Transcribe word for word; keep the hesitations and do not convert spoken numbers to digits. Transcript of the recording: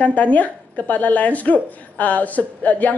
Tahniah kepada Lions Group uh, yang.